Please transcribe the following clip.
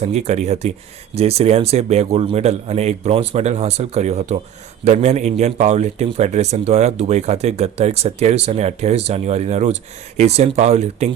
પસંદગી કરી હતી, જે શ્રેયાંશે બે ગોલ્ડ મેડલ અને એક બ્રોન્ઝ મેડલ હાંસલ કર્યો હતો. દરમિયાન ઇન્ડિયન પાવરલિફ્ટિંગ ફેડરેશન દ્વારા દુબઈ ખાતે ગત તારીખ 27 અને 28 જાન્યુઆરીના રોજ એશિયન પાવરલિફ્ટિંગ.